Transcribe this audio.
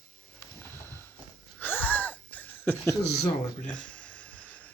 Це зала, блядь.